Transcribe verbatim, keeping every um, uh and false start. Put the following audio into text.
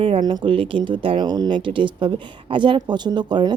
রান্না করলে কিন্তু তারা অন্য একটা টেস্ট পাবে, আর যারা পছন্দ করে না।